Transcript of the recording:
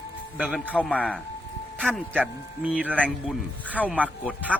เดินเข้ามา ท่านจะมีแรงบุญเข้ามากดทับ